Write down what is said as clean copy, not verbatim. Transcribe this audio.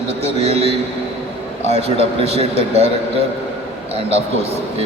Really, I should appreciate the director and of course.